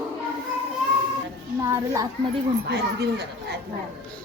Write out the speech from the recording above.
नारळ आतमध्ये घेऊन.